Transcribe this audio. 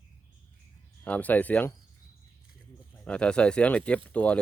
ห้ามใส่เสียง ถ้าใส่เสียงเลยเจ็บตัวเลย